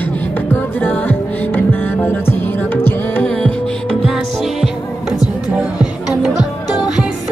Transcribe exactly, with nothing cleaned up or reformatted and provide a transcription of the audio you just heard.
파고들어 내 맘을 어지럽게 해. 난 다시 빠져들어. 아무것도 할 수.